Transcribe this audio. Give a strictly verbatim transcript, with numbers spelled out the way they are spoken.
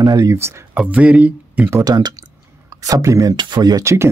Leaves, a very important supplement for your chicken.